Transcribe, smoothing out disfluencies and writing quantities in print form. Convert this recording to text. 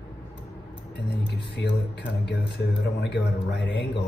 And then you can feel it kind of go through. I don't want to go at a right angle.